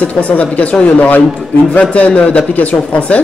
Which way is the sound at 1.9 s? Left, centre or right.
Left.